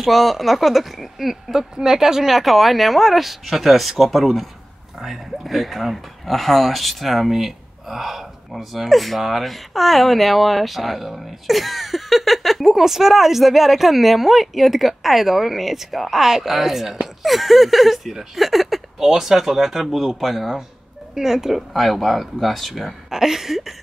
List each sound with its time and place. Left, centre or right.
0.0 s speech: centre
1.6 s speech: centre
21.1 s speech: centre